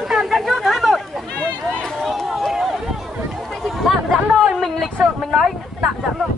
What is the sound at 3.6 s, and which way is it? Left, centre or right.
Chatter, centre.